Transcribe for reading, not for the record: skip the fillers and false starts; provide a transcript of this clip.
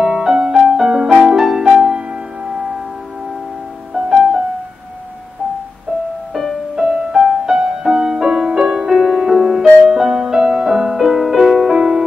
(no speech)